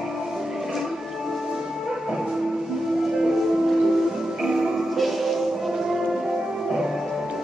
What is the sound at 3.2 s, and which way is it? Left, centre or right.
Music, centre.